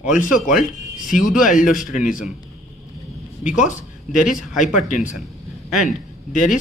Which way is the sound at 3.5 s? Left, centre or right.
Left.